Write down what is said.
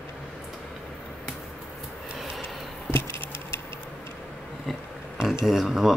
And here's what